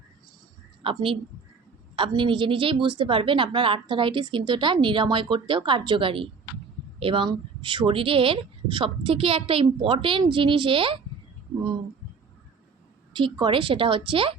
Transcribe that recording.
আপনি আপনি নিজে নিজেই বুঝতে পারবেন আপনার আর্থারাইটিস কিন্তু এটা নিরাময় করতেও কার্যকারী। এবং শরীরের সবথেকে একটা ইম্পর্টেন্ট জিনিসে ঠিক করে, সেটা হচ্ছে।